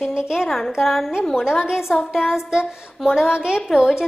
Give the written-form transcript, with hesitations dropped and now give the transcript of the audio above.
එකේ රන් කරන්නේ මොන වගේ සොෆ්ට්වෙයාර්ස්ද, මොන වගේ ප්‍රයෝජන.